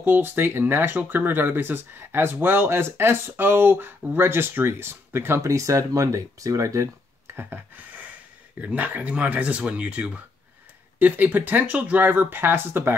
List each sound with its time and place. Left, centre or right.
0.0 s speech: right
5.5 s speech: right
7.3 s a sound: right
8.5 s speech: right